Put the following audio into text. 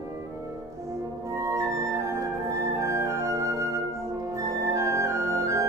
(no speech)